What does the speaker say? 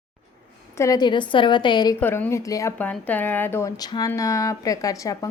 चला, तिथं सर्व तयारी करून घेतली आपण. तर दोन छान प्रकारचे आपण.